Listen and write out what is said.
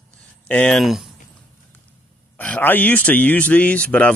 And I used to use these, but